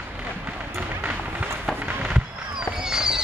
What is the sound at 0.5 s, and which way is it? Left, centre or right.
Run, right.